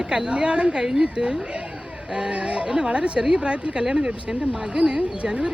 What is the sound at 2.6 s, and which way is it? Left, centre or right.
Speech, right.